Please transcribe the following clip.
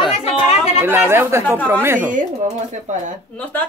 No, la deuda es compromiso. Sí, vamos a separar. No está.